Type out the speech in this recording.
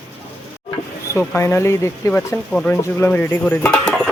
So finally দেখতে পাচ্ছেন 15 ইঞ্চিগুলো আমি রেডি করে দিচ্ছি।